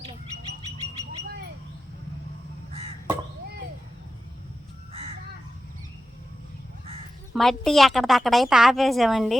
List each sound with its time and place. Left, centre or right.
2.7 s crow: centre
7.3 s a woman's voice: centre